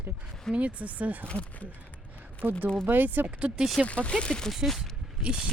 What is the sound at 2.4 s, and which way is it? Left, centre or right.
Speech, right.